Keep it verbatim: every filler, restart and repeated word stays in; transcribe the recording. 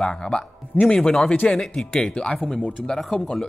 Vàng các bạn. Như mình vừa nói phía trên ấy, thì kể từ iPhone mười một chúng ta đã không còn lựa.